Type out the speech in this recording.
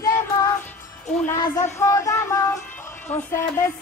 Idemo, unazad hodamo, ko sebe.